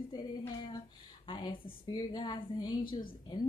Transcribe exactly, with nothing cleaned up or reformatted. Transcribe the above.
That it have. I asked the spirit guides and angels and